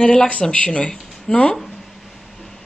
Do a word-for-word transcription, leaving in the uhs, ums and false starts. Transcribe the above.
Ne relaxăm și noi, nu?